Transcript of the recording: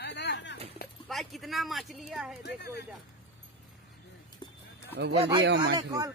भाई कितना मछलियाँ है देखो इधर। वो बोल दिए मछली।